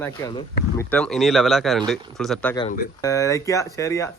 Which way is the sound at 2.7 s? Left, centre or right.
Centre.